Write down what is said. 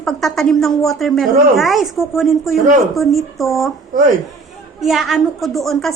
Pagtatanim ng watermelon, guys. Kukunin ko yung buto nito. Oy! Iaano ko doon kasi.